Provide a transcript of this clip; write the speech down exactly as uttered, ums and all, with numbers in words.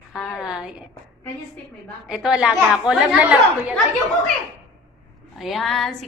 Hi. Can you speak my back? Ito, alaga ko. Love na love ko yan. Ay, Ayan, si